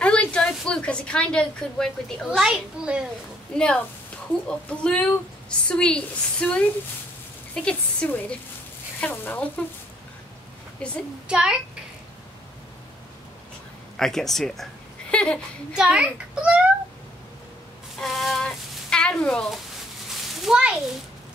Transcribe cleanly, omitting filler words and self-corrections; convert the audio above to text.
I like dark blue because it kind of could work with the ocean. Light blue. No, blue, sweet, suede. I think it's suede. I don't know. Is it dark? I can't see it. Dark blue? Admiral. White.